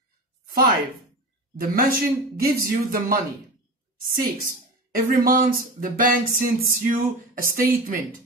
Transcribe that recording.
5. The machine gives you the money. 6. Every month the bank sends you a statement.